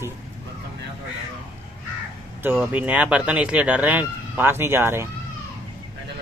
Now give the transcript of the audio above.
तो अभी नया बर्तन इसलिए डर रहे हैं, पास नहीं जा रहे हैं।